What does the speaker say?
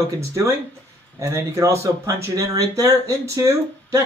Token's doing. And then you could also punch it in right there into